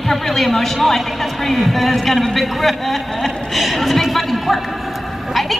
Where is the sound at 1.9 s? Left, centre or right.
Centre.